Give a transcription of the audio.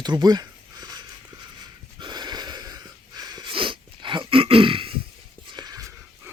Труби.